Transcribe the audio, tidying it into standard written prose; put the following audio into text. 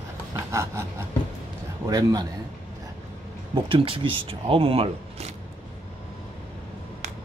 자, 오랜만에 목 좀 죽이시죠. 어우, 목말라.